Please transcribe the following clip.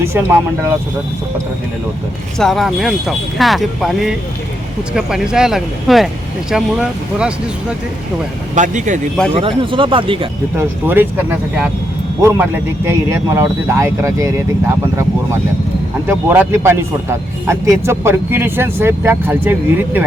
प्रदूषण महामंडळाला सुद्धा तसं पत्र दिलेलं होतं. चारा आम्ही आणतो, ते पाणी कुचकं पाणी जायला लागलं, त्याच्यामुळं ढोरासनी सुद्धा ते हे व्हायला लागलं. बाधिक आहे ते. बाधिक आहे. ढोरासनी सुद्धा बाधिक आहे. तिथं स्टोरेज करण्यासाठी आत बोर मारल्यात. एक त्या एरियात मला वाटते 10 एकराच्या एरियात एक 10-15 बोर मारल्यात आणि त्या बोरातली पाणी सोडतात आणि त्याचं पर्क्युलेशन साहेब त्या खालच्या विहिरीतले.